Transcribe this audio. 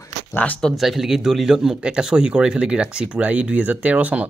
লাষ্টত যাই পেলাই কি দলিলত মোক একে চহী কৰাই পেলাই কি ৰাখছি পূৰা এই 2013 চনত।